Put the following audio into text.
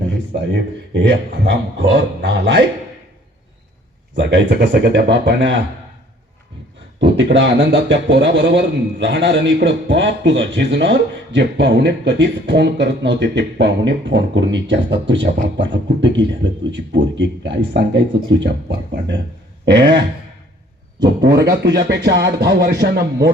नाही साहेब, हे हरामखोर नालायक, जगायचं कसं का त्या बापानं? तू तिकडं आनंदात त्या पोराबरोबर राहणार आणि इकडं बाप तुझा झिजणार. जे पाहुणे कधीच फोन करत नव्हते ते पाहुणे फोन करून विचारतात, तुझ्या बापाला कुठं गेल्या रे तुझी पोरगी? काय सांगायचं तुझ्या बापानं? ए, जो पोरगा तुझ्यापेक्षा 8-10 वर्षांना मोठा.